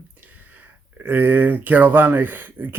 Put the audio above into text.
kierowanych.